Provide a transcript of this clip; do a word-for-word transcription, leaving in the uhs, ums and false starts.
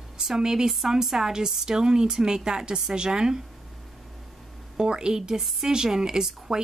So maybe some Sages still need to make that decision, or a decision is quite